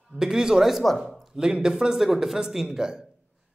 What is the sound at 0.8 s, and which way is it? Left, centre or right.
Speech, centre.